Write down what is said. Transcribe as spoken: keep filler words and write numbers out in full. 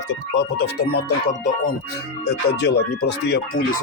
Как под автоматом, когда он это делает. Непростые пули.